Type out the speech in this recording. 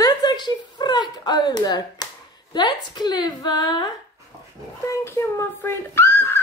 That's actually vrek oulik. That's clever. Thank you, my friend.